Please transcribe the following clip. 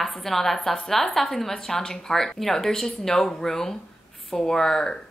And all that stuff. So that was definitely the most challenging part. You know, there's just no room for